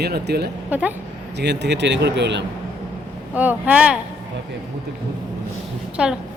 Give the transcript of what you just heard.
রাত্রিবেলা। কোথায়? যেখান থেকে ট্রেনে করে বেরোলাম। ও হ্যাঁ। ভয় পেয়ে ভূত ভূত। চলো।